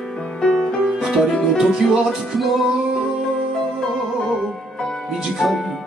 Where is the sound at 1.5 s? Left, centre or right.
Centre.